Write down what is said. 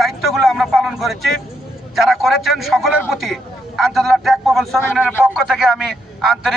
দায়িত্বগুলো আমরা পালন করেছি। যারা করেছেন সকলের প্রতি আন্তঃজেলা ট্যাগ ভবন শ্রমিক ইউনিয়নের পক্ষ থেকে আমি আন্তরিক।